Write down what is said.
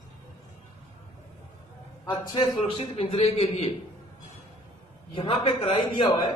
अच्छे सुरक्षित पिंजरे के लिए यहाँ पे किराया दिया हुआ है।